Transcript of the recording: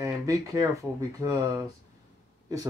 And be careful because it's a